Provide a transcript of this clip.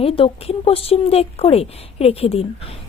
দক্ষিণ পশ্চিম দিক করে রেখে দিন।